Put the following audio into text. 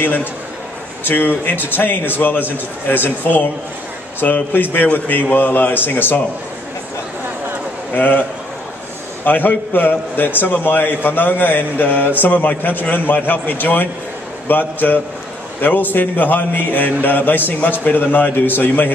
Zealand to entertain as well as inform. So please bear with me while I sing a song. I hope that some of my whanaunga and some of my countrymen might help me join, but they're all standing behind me and they sing much better than I do, so you may have